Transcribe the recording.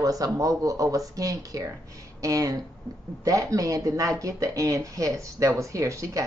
Was a mogul over skincare. And that man did not get the Anne Heche that was here. She got